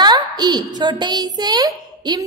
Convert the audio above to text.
ई, छोटे ई से।